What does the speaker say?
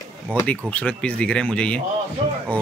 बहुत ही खूबसूरत पीस दिख रहे हैं मुझे ये। और।